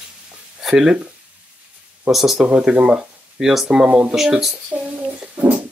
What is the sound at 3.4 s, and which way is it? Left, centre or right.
Speech, centre.